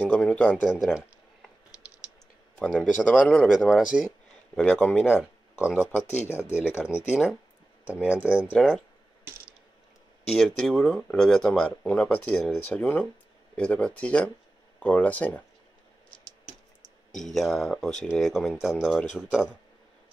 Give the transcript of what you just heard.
Minutos antes de entrenar. Cuando empiece a tomarlo, lo voy a tomar así, lo voy a combinar con dos pastillas de L-carnitina, también antes de entrenar, y el tríbulo lo voy a tomar una pastilla en el desayuno y otra pastilla con la cena. Y ya os iré comentando el resultado.